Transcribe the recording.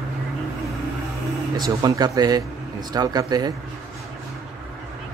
इसे ओपन करते हैं, इंस्टॉल करते हैं।